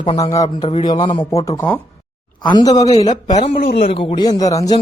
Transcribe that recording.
பண்ணாங்க அப்படின்ற வீடியோலாம் நம்ம போட்டிருக்கோம். அந்த வகையில் பெரம்பலூரில் இருக்கக்கூடிய இந்த ரஞ்சன்